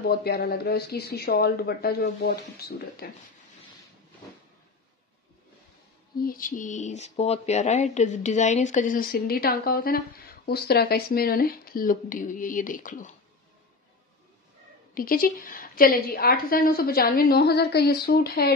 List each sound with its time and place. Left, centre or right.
0.0 s speech: left
6.1 s speech: left
15.0 s speech: left